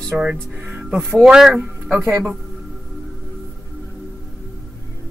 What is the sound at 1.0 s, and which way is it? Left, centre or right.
A man's voice, centre.